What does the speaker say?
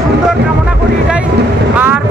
সুন্দর কামনা করি এটাই। আর।